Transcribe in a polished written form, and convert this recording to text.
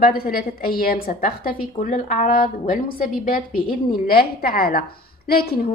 بعد 3 أيام ستختفي كل الأعراض والمسببات بإذن الله تعالى. لكن.